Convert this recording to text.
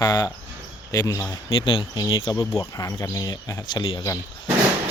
คาเต็มหน่อยนิดนึงอย่างนี้ก็ไปบวกหารกันอย่างเงี้ยนะฮะเฉลี่ยกัน